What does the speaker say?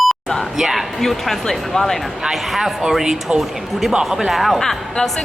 อะ You translate มันว่าอะไรนะ I have already told him. กูได้บอกเขาไปแล้ว อ่ะแล้วซึ่ง